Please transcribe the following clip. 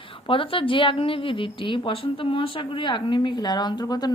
প্রদত্ত যে আগ্নেয়গিরিটি প্রশান্ত মহাসাগরীয় আগ্নেয় মেখলার অন্তর্গত।